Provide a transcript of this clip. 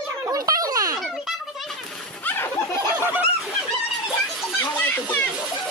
ଉଲ୍ଟା ହେଇଗଲା।